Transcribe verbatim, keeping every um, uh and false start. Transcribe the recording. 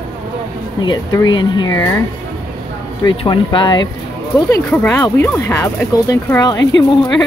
You get three in here. three twenty-five. Golden Corral. We don't have a Golden Corral anymore.